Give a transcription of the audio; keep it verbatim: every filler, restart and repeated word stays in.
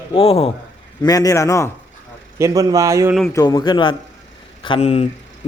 โอ้แม่นเด้ล่ะเนาะเห็นเพิ่นว่าอยู่นุ่มโจเมื่อคืนว่า คัน